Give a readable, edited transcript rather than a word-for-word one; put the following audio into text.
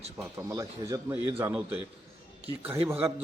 पाहता मला ह्याच्यातनं हे जाणवतंय की काही भागात.